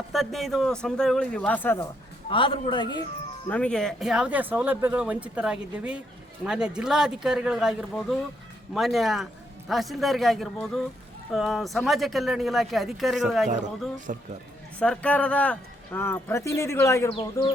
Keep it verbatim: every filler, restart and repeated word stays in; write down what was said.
ಹತ್ತು ಹದಿನೈದು ಸಮುದಾಯಗಳು ಇಲ್ಲಿ ವಾಸ ಅದಾವ. ಆದರೂ ಕೂಡ ನಮಗೆ ಯಾವುದೇ ಸೌಲಭ್ಯಗಳು ವಂಚಿತರಾಗಿದ್ದೀವಿ. ಮಾನ್ಯ ಜಿಲ್ಲಾಧಿಕಾರಿಗಳಿಗಾಗಿರ್ಬೋದು, ಮಾನ್ಯ ತಹಸೀಲ್ದಾರ್ಗಾಗಿರ್ಬೋದು, ಆ, ಸಮಾಜ ಕಲ್ಯಾಣ ಇಲಾಖೆ ಅಧಿಕಾರಿಗಳಿಗಾಗಿರ್ಬೋದು, ಸರ್ಕಾರ ಸರ್ಕಾರದ ಆ, ಪ್ರತಿನಿಧಿಗಳಾಗಿರ್ಬೋದು.